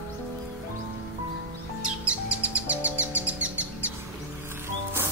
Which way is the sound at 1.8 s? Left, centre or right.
Centre.